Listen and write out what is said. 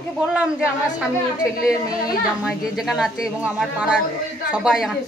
বললাম যে আমার স্বামী, ছেলে, মেয়ে, জামাই যে যেখানে আছে এবং আমার পাড়ার সবাই।